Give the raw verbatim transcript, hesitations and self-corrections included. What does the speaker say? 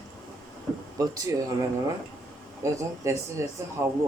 Batıyor hemen hemen. O yüzden deste deste havlu.